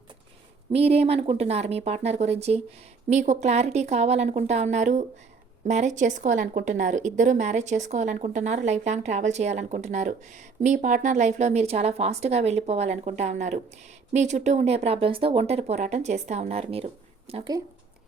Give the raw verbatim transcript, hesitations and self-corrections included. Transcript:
మీరేమనుకుంటున్నారు మీ పార్ట్నర్ గురించి? మీకు క్లారిటీ కావాలనుకుంటా ఉన్నారు, మ్యారేజ్ చేసుకోవాలనుకుంటున్నారు, ఇద్దరు మ్యారేజ్ చేసుకోవాలనుకుంటున్నారు, life long travel చేయాలనుకుంటున్నారు. మీ పార్ట్నర్ లైఫ్లో మీరు చాలా ఫాస్ట్గా వెళ్ళిపోవాలనుకుంటా ఉన్నారు. మీ చుట్టూ ఉండే ప్రాబ్లమ్స్తో ఒంటరి పోరాటం చేస్తూ ఉన్నారు మీరు. ఓకే.